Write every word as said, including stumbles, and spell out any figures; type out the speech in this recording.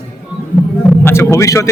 আচ্ছা, ভবিষ্যতে।